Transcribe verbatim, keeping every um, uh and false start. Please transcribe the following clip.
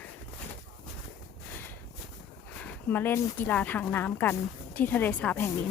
มาเล่นกีฬาทางน้ำกันที่ทะเลสาบแห่งนี้